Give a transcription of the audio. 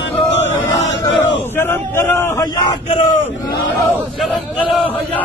शर्म करो, हया करो, शर्म करो, हया।